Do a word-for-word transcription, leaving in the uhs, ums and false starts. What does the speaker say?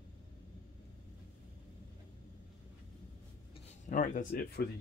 All right, that's it for the